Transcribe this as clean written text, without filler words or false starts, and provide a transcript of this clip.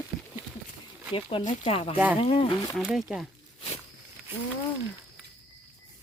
เก็บก่อนนะจ้าบา จ้า ดนะ เอาเลยจ้า